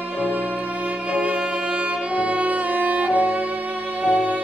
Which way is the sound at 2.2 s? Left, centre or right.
Right.